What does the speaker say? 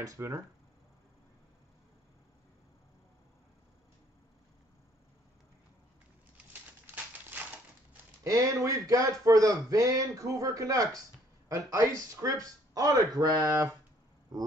Spooner. And we've got for the Vancouver Canucks an Ice Scripts autograph,